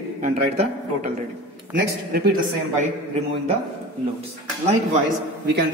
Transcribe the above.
and write the total reading. Next, repeat the same by removing the loads. Likewise, we can